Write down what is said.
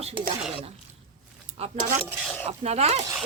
অসুবিধা হবে না। আপনারা আপনারা।